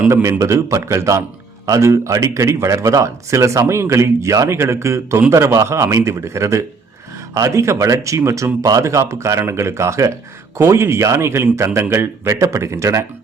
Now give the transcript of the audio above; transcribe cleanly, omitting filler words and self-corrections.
தந்தம் என்பது பற்கள்தான். அது அடிக்கடி வளர்வதால் சில சமயங்களில் யானைகளுக்கு தொந்தரவாக அமைந்து விடுகிறது. அதிக வளர்ச்சி மற்றும் பாதுகாப்பு காரணங்களுக்காக கோயில் யானைகளின் தந்தங்கள் வெட்டப்படுகின்றன.